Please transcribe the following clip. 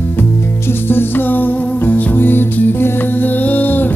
Just as long as we're together.